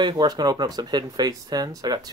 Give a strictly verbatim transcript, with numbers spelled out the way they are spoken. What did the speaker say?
We're just going to open up some Hidden Fates tins. I got two.